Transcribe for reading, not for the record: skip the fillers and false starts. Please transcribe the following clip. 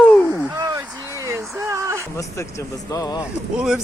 Oh, jeez. Mıstıkçımız da. Oğlum.